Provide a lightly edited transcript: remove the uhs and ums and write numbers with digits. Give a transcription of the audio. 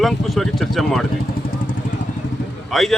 ಕೂಲಂಕುಷವಾಗಿ ಚರ್ಚೆ ಮಾಡಿದ್ವಿ. 5.